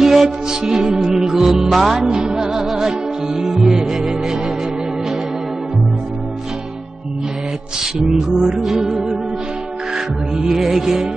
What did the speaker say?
옛 친구 만났기에 내 친구를 그에게.